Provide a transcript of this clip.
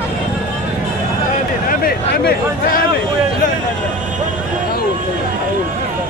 امين امين امين. لا لا لا.